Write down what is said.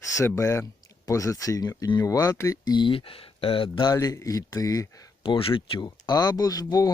себе позиціонувати і далі йти по життю. Або з Богом.